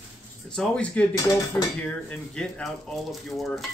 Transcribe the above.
It's always good to go through here and get out all of your